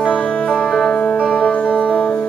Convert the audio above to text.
(no speech)